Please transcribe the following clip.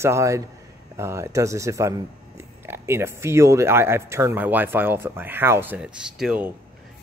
Side. It does this if I'm in a field. I've turned my Wi-Fi off at my house and it still